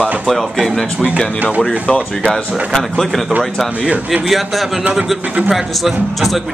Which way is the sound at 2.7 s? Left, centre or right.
Centre.